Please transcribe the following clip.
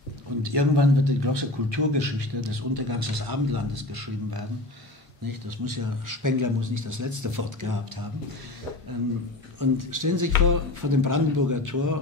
Und irgendwann wird die große Kulturgeschichte des Untergangs des Abendlandes geschrieben werden. Nicht? Das muss ja, Spengler muss nicht das letzte Wort gehabt haben. Und stellen Sie sich vor, vor dem Brandenburger Tor.